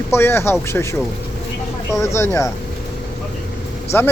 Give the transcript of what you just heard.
Pojechał Krzysiu. Powodzenia.